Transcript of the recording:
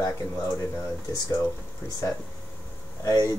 Back and Loud in a disco preset. I